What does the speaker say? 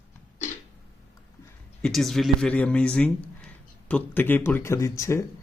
It is really very amazing. প্রত্যেকেই পরীক্ষা দিচ্ছে।